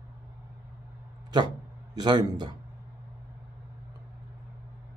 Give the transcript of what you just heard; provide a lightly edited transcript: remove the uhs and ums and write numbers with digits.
자, 이상입니다.